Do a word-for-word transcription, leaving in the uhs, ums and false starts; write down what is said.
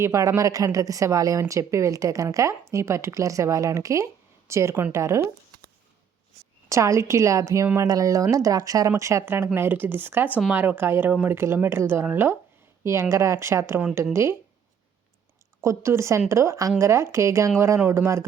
ఈ పడమర ఖండ్రక శివాలయం అని చెప్పి వెళ్తే కనుక ఈ పర్టికులర్ శివాలయానికి చేరుకుంటారు. చాళుక్యుల భీమ మండలంలో ఉన్న ద్రాక్షారామ క్షేత్రానికి నైరుతి దిశగా సుమారు ఒక ఇరవై మూడు కిలోమీటర్ల దూరంలో ఈ అంగర క్షేత్రం ఉంటుంది. కొత్తూరు సెంటరు, అంగర, కే గంగవరం రోడ్డు మార్గం.